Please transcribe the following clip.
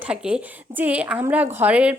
থাকে যে আমরা ঘরের।